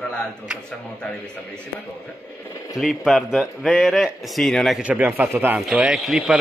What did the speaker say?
Tra l'altro facciamo notare questa bellissima cosa. Clipart vere, sì, non è che ci abbiamo fatto tanto, eh. Clipart.